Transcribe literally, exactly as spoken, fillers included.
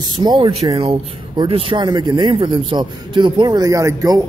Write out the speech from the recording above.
Smaller channels who are just trying to make a name for themselves to the point where they gotta go.